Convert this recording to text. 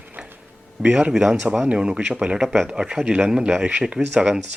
बिहार विधानसभा निवडणुकीच्या पहिल्या टप्प्यात 18 जिल्ह्यांमधल्या 121 जागांचं.